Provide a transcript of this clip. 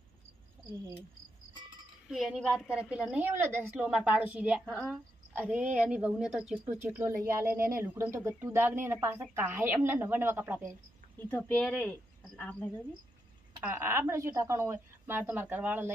એ તું એની વાત કરે, પેલા નહીં ઓલો દસલો અમાર પાડોશી રહ્યા. હા. અરે, એની વહુને તો ચેટલો ચેટલો લઈ આલે ને એને લુકડો તો ગત્તું દાગ ને એને પાસે કાંઈ એમના નવા નવા કપડાં પહેરે. ઈ તો પહેરે, આપણે જોજે. આપણે શું ઠકાણું હોય? મારે તો મારા ઘરવાળો.